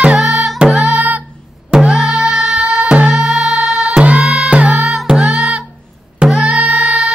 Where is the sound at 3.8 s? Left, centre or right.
Right.